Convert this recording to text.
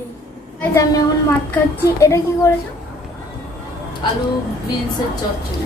আমি এখন ভাত খাচ্ছি। এটা কি করেছো? আলু বিনসের চচ্চড়ি।